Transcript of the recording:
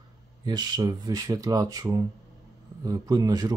Jeszcze w wyświetlaczu płynność ruchu.